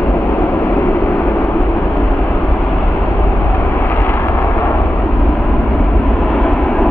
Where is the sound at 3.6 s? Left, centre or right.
Left.